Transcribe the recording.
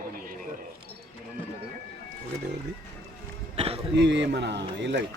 ఇవి మన ఇళ్ళవి.